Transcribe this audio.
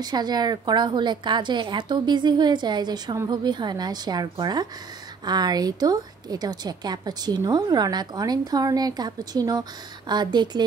সাজার করা হলে কাজে এত বিজি হয়ে যায় যে সম্ভবই হয় না শেয়ার করা। আর এই তো এটা হচ্ছে ক্যাপাচিনো। রনাক অনেক ধরনের ক্যাপাচিনো দেখলে।